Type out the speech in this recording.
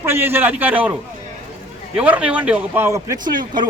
చేసే అధికారి ఎవరు? ఎవరిని ఇవ్వండి, ఒక ఫ్లెక్స్ కరువు.